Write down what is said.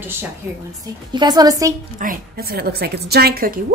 To show. Here, you want to see? You guys want to see? All right, that's what it looks like. It's a giant cookie.